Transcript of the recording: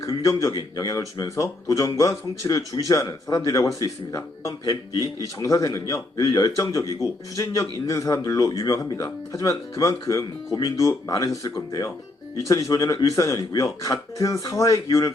긍정적인 영향을 주면서 도전과 성취를 중시하는 사람들이라고 할 수 있습니다. 뱀띠, 이 정사생은요, 늘 열정적이고 추진력 있는 사람들로 유명합니다. 하지만 그만큼 고민도 많으셨을 건데요. 2025년은 을사년이고요. 같은 사화의 기운을